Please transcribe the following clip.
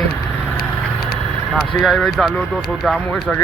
Nashik highway चालू होतो, so त्यामुळे सगळे.